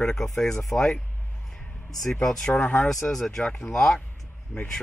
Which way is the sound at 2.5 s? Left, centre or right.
Left.